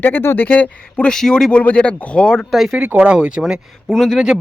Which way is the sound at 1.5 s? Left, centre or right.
Left.